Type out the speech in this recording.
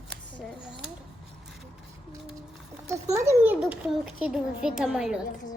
Хтось може мені допомогти до вітамальот?